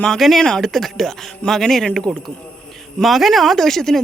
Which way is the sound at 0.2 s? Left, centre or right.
Centre.